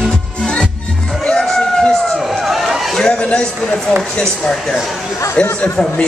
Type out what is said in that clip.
Somebody actually kissed you. You have a nice, beautiful kiss mark there. Is it from me?